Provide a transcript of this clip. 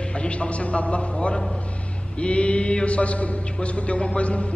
A gente estava sentado lá fora e eu só escutei alguma coisa no fundo.